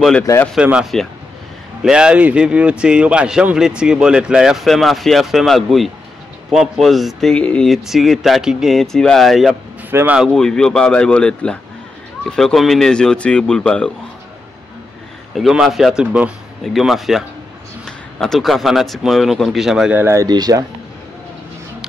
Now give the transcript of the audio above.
Bòlèt la, y ap fè mafya. Lè a rive pou yo tire, yo pa janm vle tire bòlèt la, y ap fè mafya, y ap fè magouy. Pran pòz ti reta ki genyen, ti bagay, y ap fè magouy pou yo pa bay bòlèt la. Yo fè konbinezon, yo tire boul pa yo. Nèg yo mafya tout bon, nèg yo mafya. Antouka fanatik mwen yo, nou konn kijan bagay la ye deja.